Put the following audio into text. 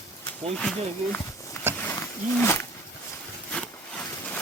보이시죠, 여기? 이.